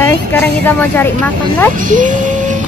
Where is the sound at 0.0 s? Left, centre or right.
Centre.